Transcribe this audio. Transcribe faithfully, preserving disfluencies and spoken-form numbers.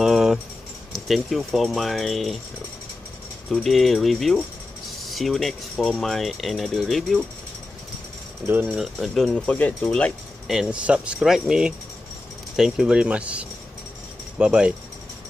Uh, thank you for my today review. See you next for my another review. Don't, don't forget to like and subscribe me. Thank you very much. Bye bye.